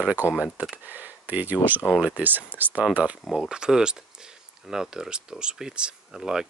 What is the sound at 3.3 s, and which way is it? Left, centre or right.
Speech, centre.